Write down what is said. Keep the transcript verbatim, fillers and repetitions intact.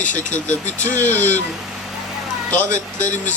Şekilde bütün davetlerimizi.